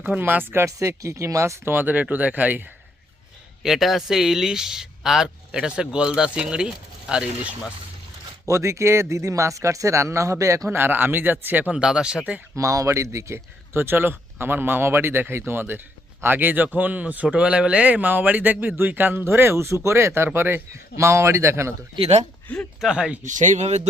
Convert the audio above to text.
এখন মাছ কাটছে, কি কি মাছ তোমাদের একটু দেখাই। এটা আছে ইলিশ, আর এটা আছে গলদা চিংড়ি আর ইলিশ মাছ। ওদিকে দিদি মাছ কাটছে, রান্না হবে এখন। আর আমি যাচ্ছি এখন দাদার সাথে মামা বাড়ির দিকে। তো চলো আমার মামা বাড়ি দেখাই তোমাদের। আগে যখন ছোটবেলায় বলে এই মামা বাড়ি দেখবি, দুই কান ধরে উঁচু করে তারপরে মামা বাড়ি দেখানো তো কি দা, তাই সেইভাবে।